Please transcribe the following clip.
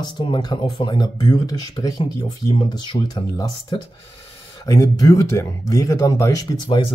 Man kann auch von einer Bürde sprechen, die auf jemandes Schultern lastet. Eine Bürde wäre dann beispielsweise